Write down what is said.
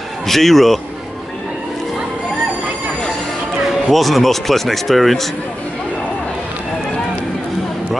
Gyro. Wasn't the most pleasant experience.